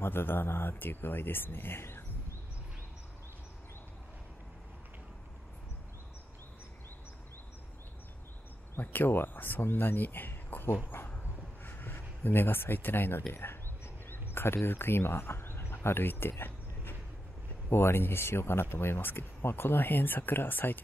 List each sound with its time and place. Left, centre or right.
0.0 s speech: left
8.7 s speech: left
10.9 s dog: left
11.6 s speech: left